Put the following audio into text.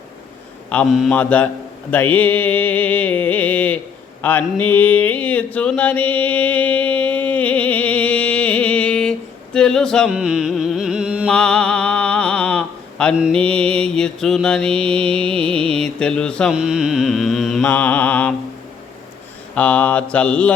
అమ్మ దయే అన్నీ ఇచ్చునని తెలుసమ్మా, అన్నీ ఇచ్చునని తెలుసమ్మా. ఆ చల్ల.